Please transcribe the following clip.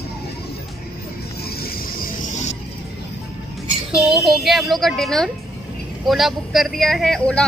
तो हो गया हम लोग का डिनर। ओला बुक कर दिया है, ओला।